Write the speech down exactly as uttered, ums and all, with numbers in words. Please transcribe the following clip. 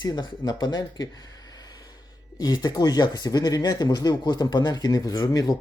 На, на панельки. І такої якості. Ви не рівняйте, можливо, у когось там панельки не зрозуміло.